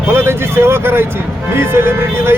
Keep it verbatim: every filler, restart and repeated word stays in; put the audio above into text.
मला त्यांची सेवा करायची. मी सेलिब्रिटी नाही.